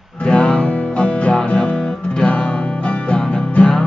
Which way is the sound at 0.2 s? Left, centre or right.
Left.